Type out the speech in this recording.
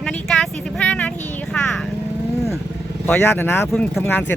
นาฬิกา45 นาทีค่ะ ขออนุญาตหน่อยนะเพิ่งทำงานเสร็จ